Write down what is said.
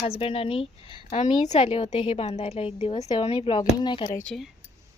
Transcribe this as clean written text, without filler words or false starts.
Husband आणि मीच आले होते हे बांधायला एक दिवस, तेव्हा मी ब्लॉगिंग नाही करायची.